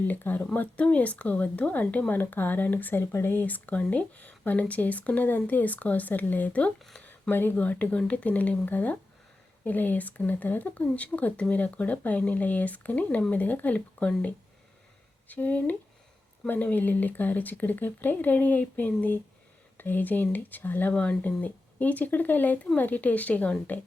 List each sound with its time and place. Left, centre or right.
0.1 s speech: left
3.0 s speech: left
6.9 s a sound: left
7.6 s speech: left
15.3 s speech: left
20.9 s speech: left